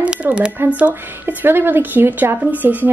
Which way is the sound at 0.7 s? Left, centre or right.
Right.